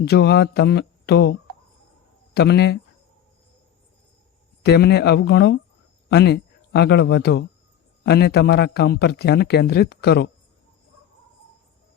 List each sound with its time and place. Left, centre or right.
0.0 s a man's voice: left
4.6 s a man's voice: left